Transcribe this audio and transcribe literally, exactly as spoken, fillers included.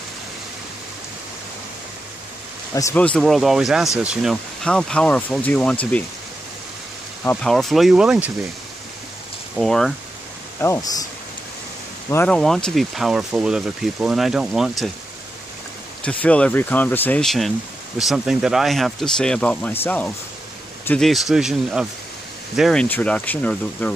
I suppose the world always asks us, you know, how powerful do you want to be? How powerful are you willing to be? Or else? Well, I don't want to be powerful with other people, and I don't want to, to fill every conversation with something that I have to say about myself, to the exclusion of their introduction or the, their